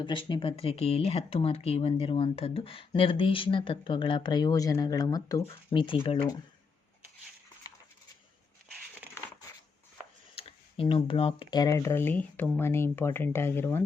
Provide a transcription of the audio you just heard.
ಪ್ರಶ್ನೆ ಪತ್ರಿಕೆಯಲ್ಲಿ 10 ಮಾರ್ಕಿಗೆ ಬಂದಿರುವಂಥದ್ದು ನಿರ್ದೇಶನ ತತ್ವಗಳ ಪ್ರಯೋಜನಗಳು ಮತ್ತು ಮಿತಿಗಳು. ಇನ್ನು ಬ್ಲಾಕ್ 2ರಲ್ಲಿ ತುಂಬಾ ಇಂಪಾರ್ಟೆಂಟ್ ಆಗಿರುವಂಥ.